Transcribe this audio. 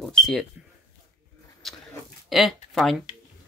See it. Fine.